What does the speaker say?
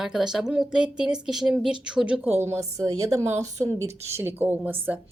Arkadaşlar bu mutlu ettiğiniz kişinin bir çocuk olması ya da masum bir kişilik olması.